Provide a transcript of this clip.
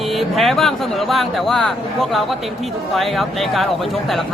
แพ้บ้างเสมอบ้าง แต่ว่าพวกเราก็เต็มที่ทุกไฟต์ครับในการออกไปชกแต่ละครั้ง